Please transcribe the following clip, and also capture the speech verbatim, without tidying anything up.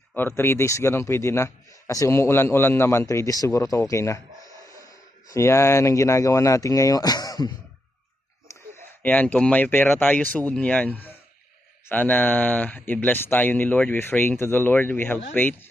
Or three days ganun pwede na. Kasi umuulan-ulan naman, three days siguro to okay na. So yan ang ginagawa natin ngayon. Yan, kung may pera tayo soon, yan. Sana i-bless tayo ni Lord. We praying to the Lord. We have faith.